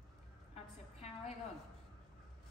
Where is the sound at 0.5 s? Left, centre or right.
Left.